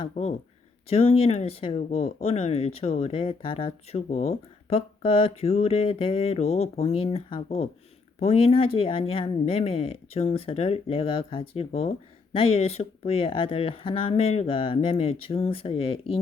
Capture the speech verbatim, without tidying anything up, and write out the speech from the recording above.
하고 증인을 세우고 은을 저울에 달아주고 법과 규례대로 봉인하고 봉인하지 아니한 매매 증서를 내가 가지고 나의 숙부의 아들 하나멜과 매매 증서에.